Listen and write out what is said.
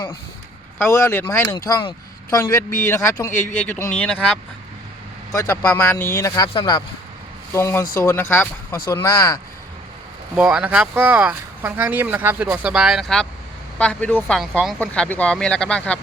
Power outlet มาให้หนึ่งช่องช่อง USB นะครับ ช่อง AUX อยู่ตรงนี้นะครับ ก็จะประมาณนี้นะครับสำหรับ ตรงคอนโซลนะครับคอนโซลหน้า เบาะนะครับ ก็ค่อนข้างนิ่มนะครับ สะดวกสบายนะครับ ไปดูฝั่งของคนขับดีกว่ามีอะไรกันบ้างครับ